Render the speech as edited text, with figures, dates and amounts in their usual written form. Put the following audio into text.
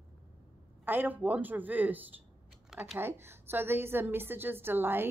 Eight of Wands reversed. Okay, so these are messages delayed.